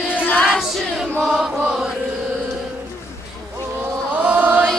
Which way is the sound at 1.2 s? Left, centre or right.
Centre.